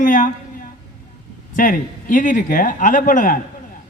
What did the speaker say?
சரி, இது இருக்கு. அதை போல தான்.